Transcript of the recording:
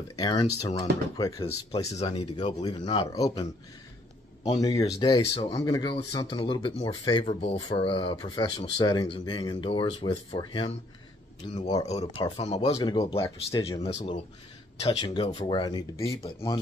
Errands to run real quick because places I need to go, believe it or not, are open on New Year's Day. So I'm going to go with something a little bit more favorable for professional settings and being indoors with, for him, Bleu Noir Eau de Parfum. I was going to go with Black Prestigium. That's a little touch and go for where I need to be, but one